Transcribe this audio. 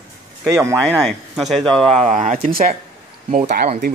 Cái dòng máy này nó sẽ cho ra là chính xác mô tả bằng tiếng.